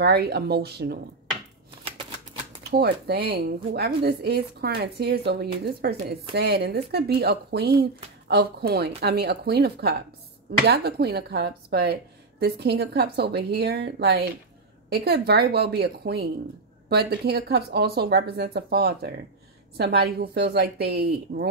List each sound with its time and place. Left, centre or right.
0.0 s a woman's voice: right
2.7 s a woman's voice: right